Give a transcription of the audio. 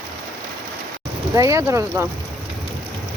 Дає дрозда.